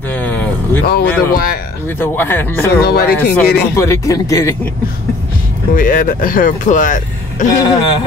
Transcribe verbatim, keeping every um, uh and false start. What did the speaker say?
The with Oh, with the metal- wire. With the wire, metal So nobody can wire, so get in. Nobody can get in. We at her plot.